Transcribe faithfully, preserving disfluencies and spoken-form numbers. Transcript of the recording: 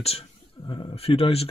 Uh, a few days ago.